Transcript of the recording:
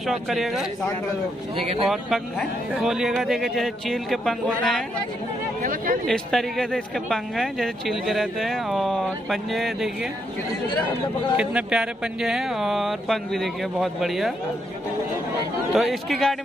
शौक करिएगा और पंख खोलिएगा। देखिए जैसे चील के पंख होते हैं इस तरीके से इसके पंख हैं जैसे चील के रहते हैं। और पंजे देखिए कितने प्यारे पंजे हैं और पंख भी देखिए बहुत बढ़िया। तो इसकी क्या?